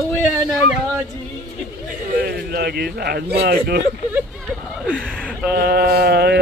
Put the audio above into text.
وين الاقي؟ وين نلاقي بعد ماكو.